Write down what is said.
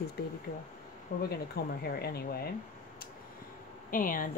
Baby girl. Well, we're going to comb her hair anyway. And